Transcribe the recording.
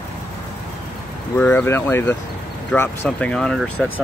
Where evidently the dropped something on it or set something.